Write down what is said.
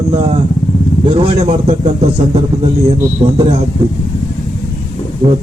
ನಿರ್ವಹಣೆ ಮಾಡ್ತಕ್ಕಂಥ ಸಂದರ್ಭದಲ್ಲಿ ಏನು ತೊಂದರೆ ಆಗ್ತಿತ್ತು. ಇವತ್ತು.